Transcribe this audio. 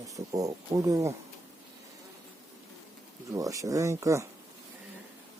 Ось такого кольору. Бджола сіренька.